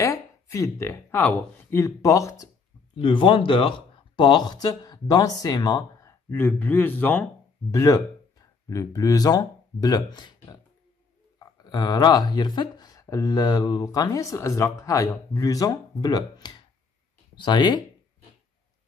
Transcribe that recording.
في يديه. ها هو. Il porte, le vendeur porte dans ses mains le blouson bleu. Le blouson bleu. راه يرفد القميص الأزرق. هايا blouson bleu. Ça y est.